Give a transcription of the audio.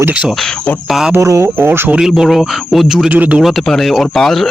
ওই দেখছো, ওর পা বড়, ওর শরীর বড়, ও জোরে জোরে দৌড়াতে পারে, ওর পা।